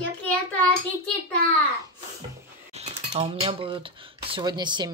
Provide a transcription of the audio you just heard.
Приятного аппетита! А у меня будут сегодня 7.